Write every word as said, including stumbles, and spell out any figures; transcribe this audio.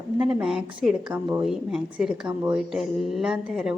ഇന്നലെ മാക്സി എടുക്കാൻ പോയി. മാക്സി എടുക്കാൻ പോയിട്ട് എല്ലാം തരവും.